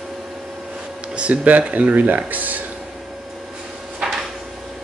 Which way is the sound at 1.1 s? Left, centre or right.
Right.